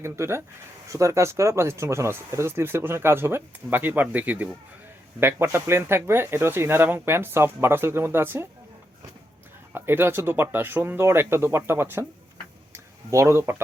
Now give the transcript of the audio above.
কিন্তু এটা সুতার কাজ করা প্লাস স্টোন বসানো আছে। এটা হচ্ছে স্লিভসের পোর্শনে কাজ হবে, বাকি পার্ট দেখিয়ে দিব। ব্যাক পার্টটা প্লেন থাকবে। এটা হচ্ছে ইনার এবং pant soft butter সিল্কের মধ্যে আছে। আর এটা হচ্ছে দোপাট্টা, সুন্দর একটা দোপাট্টা পাচ্ছেন, বড় দোপাট্টা।